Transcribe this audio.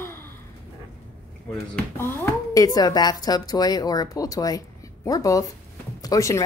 What is it? Oh. It's a bathtub toy or a pool toy. Or both. Ocean.